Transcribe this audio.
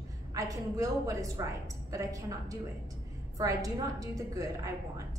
I can will what is right, but I cannot do it. For I do not do the good I want,